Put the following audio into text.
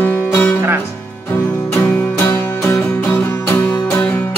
Keras.